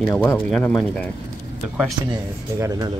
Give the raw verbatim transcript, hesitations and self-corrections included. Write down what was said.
You know what? We got our money back. The question is, they got another.